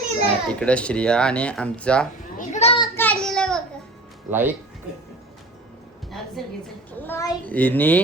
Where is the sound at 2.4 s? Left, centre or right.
Left.